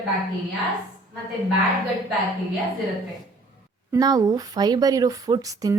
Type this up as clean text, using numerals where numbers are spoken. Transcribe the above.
Bacterias ಮತ್ತೆ ಬ್ಯಾಡ್ ಗಟ್ bacterias ಇರುತ್ತೆ. ನಾವು ಫೈಬರ್ ಇರೋ ಫುಡ್ಸ್.